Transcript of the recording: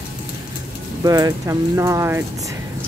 But I'm not.